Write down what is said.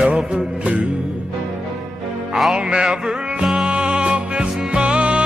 Ever do. I'll never love this much.